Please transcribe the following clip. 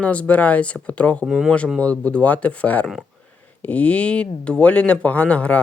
Збирається потроху, ми можемо будувати ферму. І доволі непогана гра.